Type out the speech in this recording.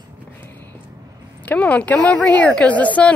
Come on, come over here, because the sun